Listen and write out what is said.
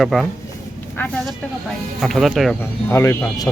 পান? 8,000 টাকা পাই। 8,000 টাকা পান, ভালোই পান।